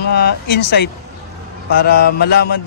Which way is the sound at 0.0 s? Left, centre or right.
Left.